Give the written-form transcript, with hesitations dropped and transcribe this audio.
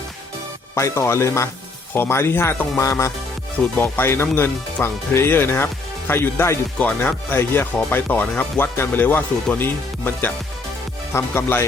ไปต่อเลยมา ขอไม้ที่ 5 ต้องมามา สูตรบอกไปน้ำเงินฝั่ง player นะครับ ใครหยุดได้หยุดก่อนนะครับไอเฮียขอไปต่อนะครับ วัดกันไปเลยว่าสูตรตัวนี้มันจะ ทำกำไร